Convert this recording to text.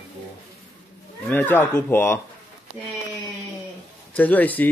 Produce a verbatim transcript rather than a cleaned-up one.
有没有叫姑婆？对。这瑞希。